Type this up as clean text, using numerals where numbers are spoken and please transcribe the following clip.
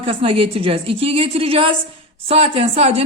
Arkasına getireceğiz. 2'yi getireceğiz. Zaten sadece